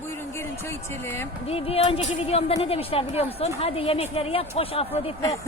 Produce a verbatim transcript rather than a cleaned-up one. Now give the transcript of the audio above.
Buyurun gelin çay içelim. Bir, bir önceki videomda ne demişler biliyor musun? Hadi yemekleri yap, koş Afrodit'le.